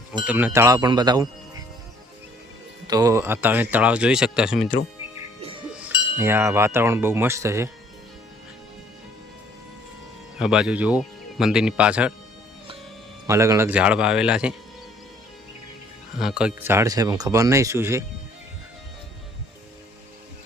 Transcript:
હું તમને તળાવ પણ બતાવું. તો આ તમે તળાવ જોઈ શકતા છો મિત્રો. અહીંયા વાતાવરણ બહુ મસ્ત છે. આ બાજુ જુઓ, મંદિરની પાછળ અલગ અલગ ઝાડ વાવેલા છે. આ કંઈક ઝાડ છે પણ ખબર નહીં શું છે.